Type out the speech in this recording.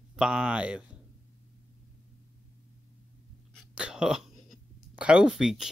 5. Kofi.